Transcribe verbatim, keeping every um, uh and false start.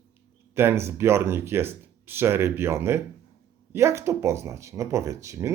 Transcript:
Ten zbiornik jest przerybiony. Jak to poznać? No powiedzcie mi.